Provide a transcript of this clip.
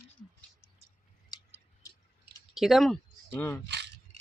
ठीक आहे मग. हम्म.